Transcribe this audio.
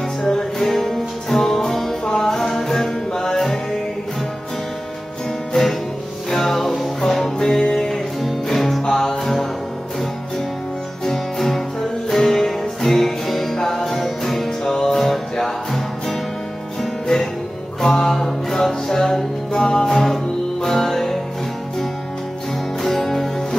เธอเห็นท้องฟ้านั้นไหม เห็นเงาของเมฆหรือเปล่า ทะเลสีขาวที่ทอดยาว เห็นความรักฉันบ้างไหม